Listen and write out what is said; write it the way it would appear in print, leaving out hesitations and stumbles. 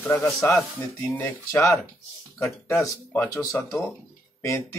17 का 7 ने 3 ने 1 4 कट्टस 5 7 35।